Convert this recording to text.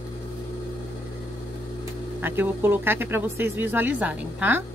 Aqui eu vou colocar que é pra vocês visualizarem, tá?